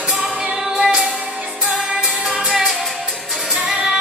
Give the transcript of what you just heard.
Walking away is burning my brain.